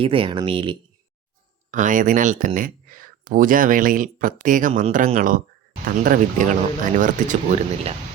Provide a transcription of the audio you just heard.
ഗീതയാണ് നീലി. ആയതിനാൽ തന്നെ പൂജാവേളയിൽ പ്രത്യേക മന്ത്രങ്ങളോ തന്ത്രവിദ്യകളോ അനുവർത്തിച്ചു പോരുന്നില്ല.